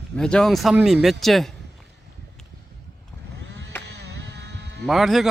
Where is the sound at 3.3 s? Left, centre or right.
Right.